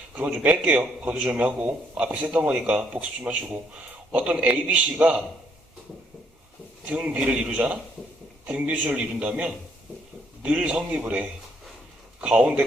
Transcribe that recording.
그건 좀 뺄게요. 거두절미하고 앞에서 했던 거니까 복습 좀 하시고. 어떤 ABC가 등비를 이루잖아? 등비수열을 이룬다면 늘 성립을 해. 가운데.